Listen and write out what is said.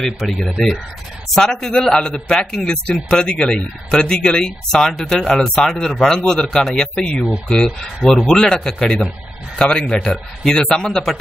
தேவைப்படுகிறது. சரக்குகள் அல்லது பேக்கிங் லிஸ்டின் பிரதிகளை சான்றிதழ் அல்லது சான்றிதழ் வழங்குவதற்கான FIUக்கு ஒரு உள்ளடக்க கடிதம், கவரிங் லெட்டர், இதில் சம்பந்தப்பட்ட.